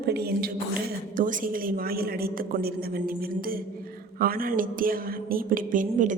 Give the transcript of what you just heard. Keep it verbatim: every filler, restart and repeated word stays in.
படி என்று கூற தோசைகளை வாயில் அடைத்துக் கொண்டிருந்தவன் நிமிர்ந்து, ஆனால் நித்யா, நீ இப்படி பெண் விடுதி.